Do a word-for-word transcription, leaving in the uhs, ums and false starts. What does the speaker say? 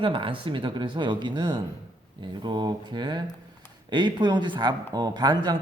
많습니다. 그래서 여기는 예, 이렇게 에이포 용지 사, 어, 반장.